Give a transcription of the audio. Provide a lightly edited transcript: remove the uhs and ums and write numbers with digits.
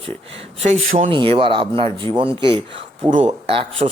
সেই শনি এবার আপনার জীবনকে পুরো 100।